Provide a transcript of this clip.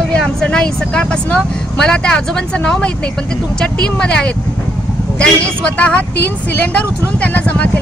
आमचं नाही. सकाळपासनं मला त्या आजोबांचं नाव माहीत नाही, पण ते तुमच्या टीममध्ये आहेत. त्यांनी स्वतः 3 सिलेंडर उचलून त्यांना जमा केलं.